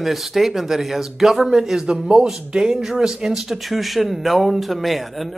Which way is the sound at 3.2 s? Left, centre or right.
Centre.